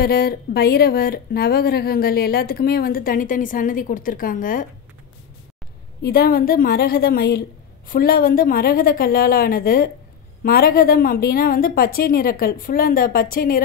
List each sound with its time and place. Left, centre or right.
0.0 s speech: left
6.0 s speech: left